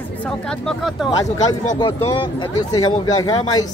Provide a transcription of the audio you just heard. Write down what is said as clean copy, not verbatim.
Só o caldo de mocotó. Mais um caldo de mocotó, é que vocês já vão viajar, mas...